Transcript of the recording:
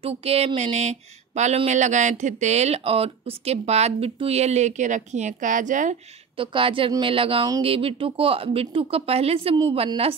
बिट्टू के मैंने बालों में लगाए थे तेल और उसके बाद बिट्टू ये लेके रखी है काजल, तो काजल मैं लगाऊंगी बिट्टू को। बिट्टू का पहले से मुंह बनना।